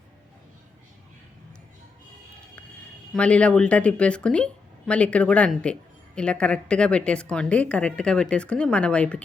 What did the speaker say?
మళ్ళీ ఇలా ఉల్టా తిప్పేసుకుని మళ్ళీ ఇక్కడ కూడా అంతే, ఇలా కరెక్ట్గా పెట్టేసుకోండి. కరెక్ట్గా పెట్టేసుకుని మన వైపుకి.